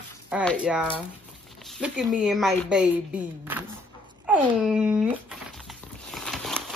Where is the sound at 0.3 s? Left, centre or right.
Centre.